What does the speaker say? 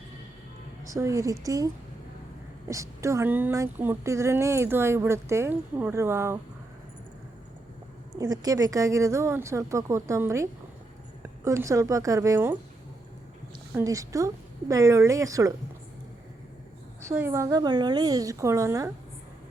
So ಈ ರೀತಿ ಎಷ್ಟು ಹಣ್ಣಾಗಿ ಮುಟ್ಟಿದ್ರೇ ಇದು ಆಗಿಬಿಡುತ್ತೆ ನೋಡಿರಿ. ವಾವ್. ಇದಕ್ಕೆ ಬೇಕಾಗಿರೋದು ಒಂದು ಸ್ವಲ್ಪ ಕೊತ್ತಂಬರಿ, ಒಂದು ಸ್ವಲ್ಪ ಕರಿಬೇವು, ಒಂದಿಷ್ಟು ಬೆಳ್ಳುಳ್ಳಿ ಎಸಳು. ಸೊ ಇವಾಗ ಬೆಳ್ಳುಳ್ಳಿ ಹೆಚ್ಕೊಳ್ಳೋಣ.